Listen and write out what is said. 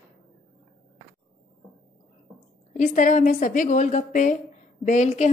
इस तरह हमें सभी गोलगप्पे बेल के।